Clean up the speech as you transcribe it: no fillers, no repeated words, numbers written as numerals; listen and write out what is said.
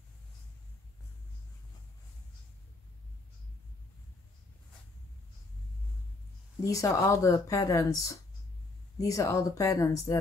These are all the patterns. These are all the patterns that